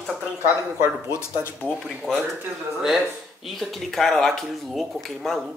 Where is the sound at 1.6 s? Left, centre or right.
Centre.